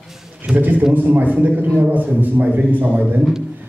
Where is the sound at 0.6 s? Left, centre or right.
Right.